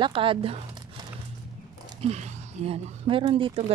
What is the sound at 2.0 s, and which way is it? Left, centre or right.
Speech, right.